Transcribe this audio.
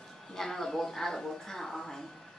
ញ៉ាំរបូតអាវរបូតខោអស់ហើយ។